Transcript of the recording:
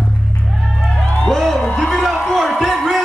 Whoa, give it up for Get Real.